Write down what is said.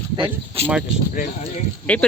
March, April.